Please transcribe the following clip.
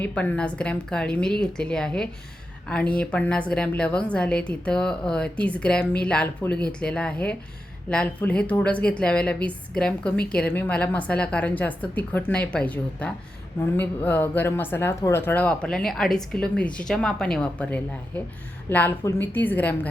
मी 50 gram काळी मिरी घेतलेली आहे आणि 50 ग्रॅम लवंग झाले. तिथं 30 ग्रॅम मी लाल फूल घेतलेलं आहे. लाल फूल हे थोडंच घेतल्या वेळेला 20 ग्रॅम कमी केलं मी, मला मसाला कारण जास्त तिखट नाही पाहिजे होता, म्हणून मी गरम मसाला थोडा थोडा वापरला आणि 2.5 किलो मिरचीच्या मापाने वापरलेला आहे. लाल फूल मी 30 ग्रॅम.